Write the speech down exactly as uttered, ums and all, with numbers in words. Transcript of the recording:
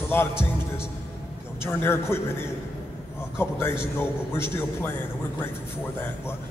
A lot of teams that's you know, turned their equipment in a couple days ago, but we're still playing, and we're grateful for that. But